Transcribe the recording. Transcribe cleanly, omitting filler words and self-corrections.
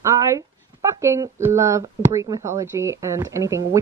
I fucking love Greek mythology and anything